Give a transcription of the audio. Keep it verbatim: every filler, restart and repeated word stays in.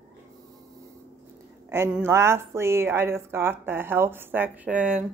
And lastly, I just got the health section.